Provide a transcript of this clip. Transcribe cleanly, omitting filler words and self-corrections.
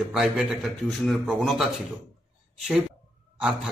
Private একটা টিউশনের প্রবণতা ছিল, সেই আর।